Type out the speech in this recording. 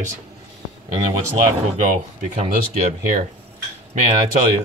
And then what's left will go become this gib here. Man, I tell you,